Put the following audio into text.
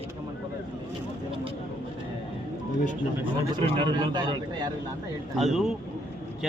ಅದು.